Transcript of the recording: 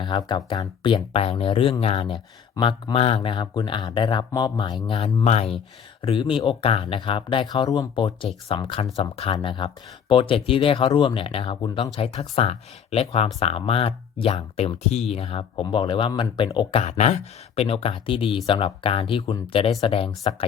นะครับกับการเปลี่ยนแปลงในเรื่องงานเนี่ยมากๆนะครับ คุณอาจได้รับมอบหมายงานใหม่ หรือมีโอกาสนะครับได้เข้าร่วมโปรเจกต์สำคัญสำคัญนะครับ โปรเจกต์ที่ได้เข้าร่วมเนี่ยนะครับคุณต้องใช้ทักษะและความสามารถอย่างเต็มที่นะครับ ผมบอกเลยว่ามันเป็นโอกาสนะ เป็นโอกาสที่ดีสำหรับการที่คุณจะได้แสดงศัก